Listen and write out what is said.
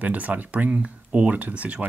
Then decided to bring order to the situation.